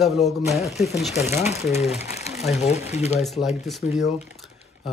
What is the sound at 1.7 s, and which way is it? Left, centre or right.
Speech, centre.